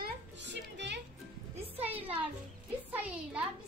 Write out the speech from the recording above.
Şimdi bir sayıyla bir